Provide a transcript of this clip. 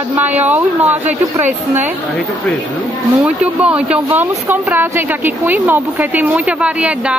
Maior, o irmão ajeita o preço, né? Ajeita o preço, viu? Muito bom. Então vamos comprar, gente, aqui com o irmão, porque tem muita variedade.